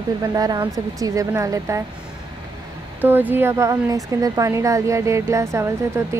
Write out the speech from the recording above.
फिर बंदा आराम से कुछ चीज़ें बना लेता है। तो जी अब हमने इसके अंदर पानी डाल दिया 1.5 गिलास चावल से, तो।